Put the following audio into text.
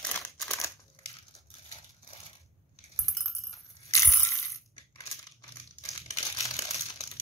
(no speech)